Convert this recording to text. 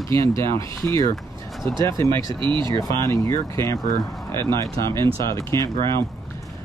Again, down here, so it definitely makes it easier finding your camper at nighttime inside the campground.